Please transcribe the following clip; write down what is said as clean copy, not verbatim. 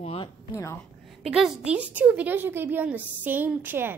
Want, you know, because these two videos are going to be on the same channel.